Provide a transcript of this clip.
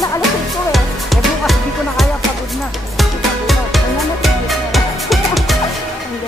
Alas 5 eh. Eh bukas hindi ko na kaya, pagod na. Bukas. Ano na?